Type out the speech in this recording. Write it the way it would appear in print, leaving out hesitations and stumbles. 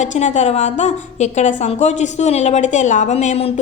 వచ్చిన తరువాత ఇక్కడ సంకోచిస్తూ నిలబడితే లాభమేముంటుంది?